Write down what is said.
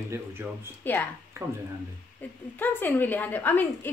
Little jobs. Yeah. Comes in handy. It comes in really handy. I mean,